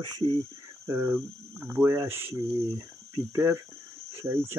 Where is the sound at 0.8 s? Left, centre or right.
Right.